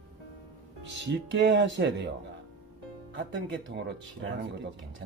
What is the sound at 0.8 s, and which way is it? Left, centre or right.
Speech, right.